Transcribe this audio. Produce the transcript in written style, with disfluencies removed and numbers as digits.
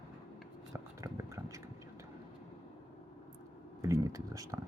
Так, треба екранчик міряти. Лінії за штанги.